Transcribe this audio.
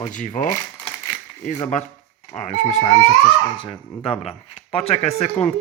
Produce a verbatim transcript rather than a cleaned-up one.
O dziwo. I zobacz. O, już myślałem, że coś będzie. Dobra. Poczekaj sekundkę.